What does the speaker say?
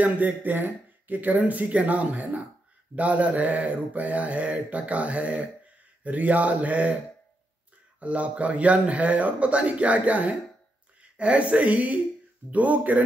हम देखते हैं कि करेंसी के नाम है ना, डॉलर है, रुपया है, टका है, रियाल है, अल्लाह आपका यन है और पता नहीं क्या क्या है। ऐसे ही दो।